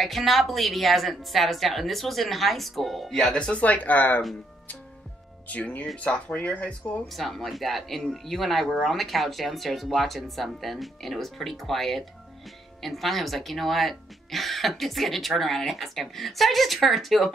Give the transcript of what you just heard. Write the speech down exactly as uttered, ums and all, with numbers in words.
I cannot believe he hasn't sat us down. And this was in high school. Yeah, this was like um, junior, sophomore year of high school. Something like that. And you and I were on the couch downstairs watching something, and it was pretty quiet. And finally I was like, you know what? I'm just going to turn around and ask him. So I just turned to him.